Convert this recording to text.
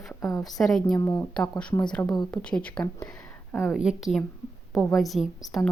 В середньому також ми зробили пучечки, які по вазі становлять.